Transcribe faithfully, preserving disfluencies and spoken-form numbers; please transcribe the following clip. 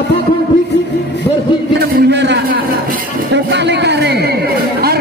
ᱠᱷᱚᱱ ᱴᱷᱤᱠ ᱵᱟᱨᱥᱤᱧ ᱫᱤᱱ ᱩᱭᱦᱟᱹᱨᱟ ᱚᱠᱟ ᱞᱮᱠᱟᱨᱮ।